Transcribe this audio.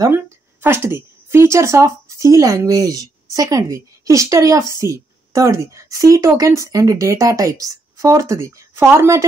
ఫస్ట్ది features of C language, సెకండ్ది history of C, థర్డ్ది C tokens and data types, ఫోర్త్ది formatted.